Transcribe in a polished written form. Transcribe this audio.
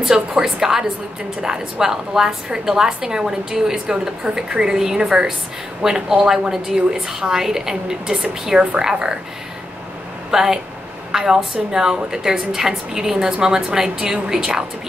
So of course God is looped into that as well. The last thing I want to do is go to the perfect creator of the universe when all I want to do is hide and disappear forever. But I also know that there's intense beauty in those moments when I do reach out to people.